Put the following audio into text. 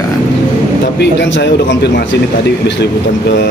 Tapi kan saya udah konfirmasi nih tadi habis liputan ke